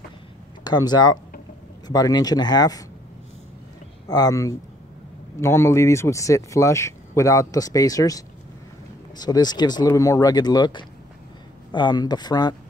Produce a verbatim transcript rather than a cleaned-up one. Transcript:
Comes out about an inch and a half. Um, normally these would sit flush without the spacers, so this gives a little bit more rugged look. Um, the front.